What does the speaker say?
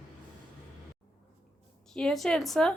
কি হয়েছে এলসা?